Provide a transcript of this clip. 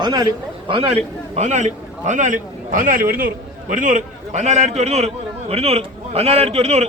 14 14 14 14 14 100 100 14,100 100 14,100.